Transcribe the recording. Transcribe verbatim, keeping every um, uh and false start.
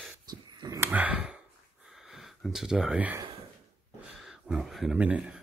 And today, well, in a minute,